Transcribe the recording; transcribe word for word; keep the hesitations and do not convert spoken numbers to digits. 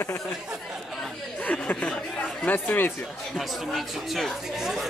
Nice to meet you. Nice to meet you too.